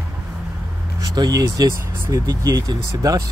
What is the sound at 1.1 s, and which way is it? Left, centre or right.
Speech, right.